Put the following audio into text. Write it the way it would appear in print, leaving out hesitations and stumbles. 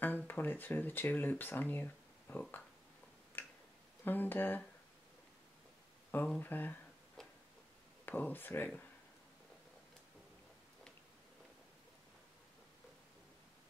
And pull it through the two loops on your hook. Under, over, pull through.